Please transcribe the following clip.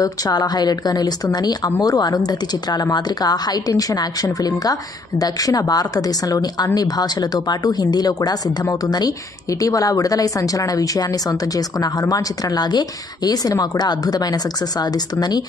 చాలా హైలైట్ గా నిలుస్తుందని, అమ్మోరు అరుంధతి చిత్రాల మాదిరిగా high tension action film గా దక్షిణ భారతదేశంలోని అన్ని భాషలతో పాటు హిందీలో కూడా సిద్ధమవుతుందని, ఇటీవల విడుదలై సంచలన విజయాన్ని సొంతం చేసుకున్న హనుమాన్ చిత్రంలాగే ఈ సినిమా కూడా అద్భుతమైన సక్సెస్ సాధిస్తుందని.